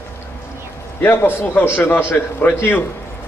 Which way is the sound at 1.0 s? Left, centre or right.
Left.